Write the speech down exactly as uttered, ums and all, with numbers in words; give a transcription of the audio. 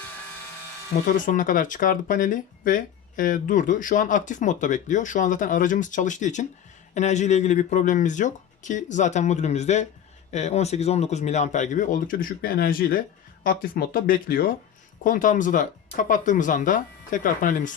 Motoru sonuna kadar çıkardı paneli ve e, durdu. Şu an aktif modda bekliyor. Şu an zaten aracımız çalıştığı için enerjiyle ilgili bir problemimiz yok. Ki zaten modülümüzde e, on sekiz on dokuz miliamper gibi oldukça düşük bir enerjiyle aktif modda bekliyor. Kontağımızı da kapattığımız anda tekrar panelimiz